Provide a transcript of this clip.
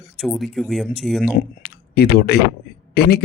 ചോദിക്കുകയും ചെയ്യുന്നു. ഇതോടെ എനിക്ക്.